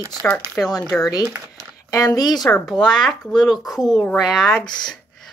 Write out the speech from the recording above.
Start feeling dirty. And these are black little cool rags.